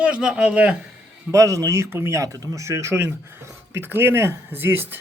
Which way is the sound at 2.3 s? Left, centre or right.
Right.